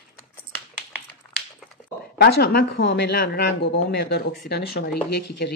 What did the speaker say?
بچه من کاملا رنگ و با اون مقدار اکسیدان شماره 1 که.